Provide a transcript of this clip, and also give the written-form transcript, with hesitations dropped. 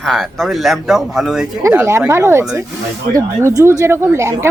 হ্যাঁ, তবে ল্যাম্বটাও ভালো হয়েছে। ল্যাম্ব ভালো হয়েছে, কিন্তু বুজু যেরকম ল্যাম্বটা।